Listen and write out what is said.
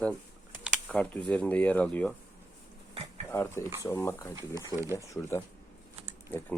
Kart üzerinde yer alıyor. Artı eksi olmak kaydıyla şöyle şurada yakın.